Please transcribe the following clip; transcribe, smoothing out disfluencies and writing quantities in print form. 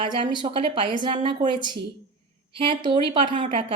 আজ আমি সকালে পায়েস রান্না করেছি। হ্যাঁ, তোরই পাঠানো টাকা।